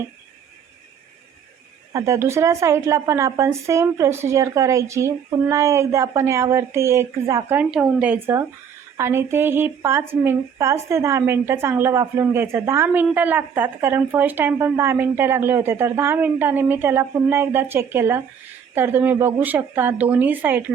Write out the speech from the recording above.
आता दुसऱ्या साईडला पण आपण सेम प्रोसिजर करायची. पुन्हा एकदा आपण यावरती एक झाकण ठेवून द्यायचं आणि तेही 5 ते 10 मिनटं चांगलं वाफलून घ्यायचं. 10 मिनटं लागतात, कारण फर्स्ट टाईम पण 10 मिनटं लागले होते. तर 10 मिनटांनी मी त्याला पुन्हा एकदा चेक केलं, तर तुम्ही बघू शकता दोन्ही साईडला.